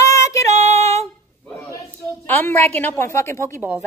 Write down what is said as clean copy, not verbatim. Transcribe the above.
Fuck it all. I'm racking up on fucking Pokeballs.